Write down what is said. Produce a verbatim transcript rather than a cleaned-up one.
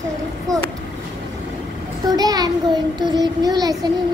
Fourth. Today I am going to read new lesson in.